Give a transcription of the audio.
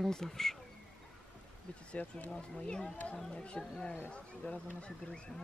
Zawsze. Wiecie, co ja przeżyłam z moimi psami, jak się... Jezus, zaraz one się gryzą.